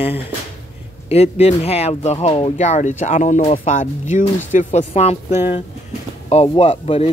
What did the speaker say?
It didn't have the whole yardage. I don't know if I used it for something or what, but it